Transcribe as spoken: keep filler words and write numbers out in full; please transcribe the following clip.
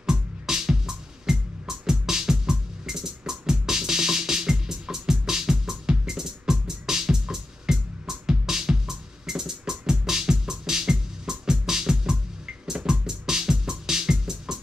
(no speech)